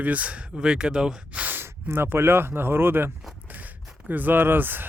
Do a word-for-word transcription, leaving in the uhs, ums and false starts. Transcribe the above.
Віз викидав на поля, на городи. Зараз.